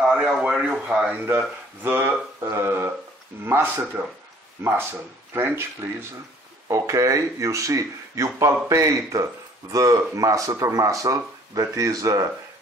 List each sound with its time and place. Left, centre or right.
0.0 s a sound: centre
0.4 s speech: centre
1.2 s speech: right
5.3 s speech: right
6.7 s speech: right